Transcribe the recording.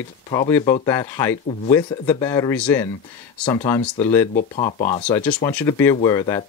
Probably about that height with the batteries in. Sometimes the lid will pop off. So I just want you to be aware of that.